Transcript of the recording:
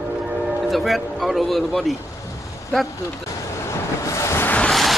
It's a fat all over the body. That.